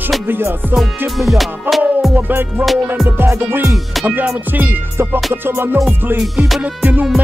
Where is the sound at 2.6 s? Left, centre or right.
Right.